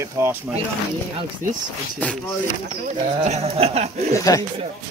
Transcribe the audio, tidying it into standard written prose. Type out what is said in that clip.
Get past me. Alex, this.